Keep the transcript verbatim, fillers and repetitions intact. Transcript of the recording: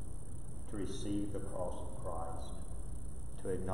to receive the cross of Christ, to acknowledge.